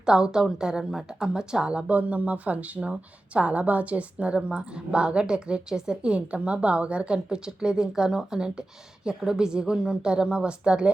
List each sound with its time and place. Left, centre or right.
0.0 s a woman's voice: centre